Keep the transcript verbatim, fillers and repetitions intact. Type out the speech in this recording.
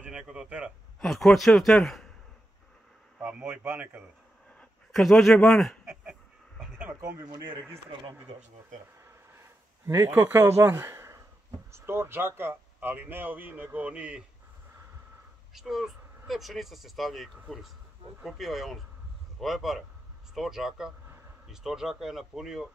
Dođe neko da otera. A ko će da tera? Pa moj Bane kad dođe. Kad dođe Bane? Pa nema kombi, mu nije registrovan, on bi došao da otera. Niko kao Bane. Sto džaka, ali ne ovi, nego oni... Što te pšenica se stavlja i kukuruz. Kupio je on svoje pare, sto džaka i sto džaka je napunio.